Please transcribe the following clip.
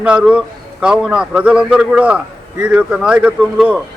ఉన్నారు. కావున ప్రజలందరూ కూడా వీరి యొక్క నాయకత్వంలో.